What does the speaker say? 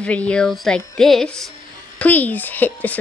Videos like this, please hit the